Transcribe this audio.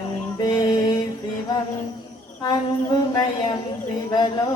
அன்பே சிவம் அன்புமயம் சிவலோ.